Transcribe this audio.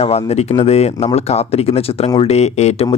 വന്നിരിക്കുന്നത് നമ്മൾ കാത്തിരിക്കുന്ന ചിത്രങ്ങളുടെ ഏറ്റവും.